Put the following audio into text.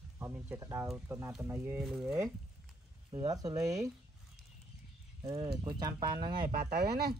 អត់មានចិត្តដើរទៅណាទៅណីទេលឺទេលឺអត់សូលីអឺគួយចាំប៉ាហ្នឹងហើយប៉ាទៅហើយណា។